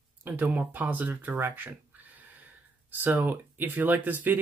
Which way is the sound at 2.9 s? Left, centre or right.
Right.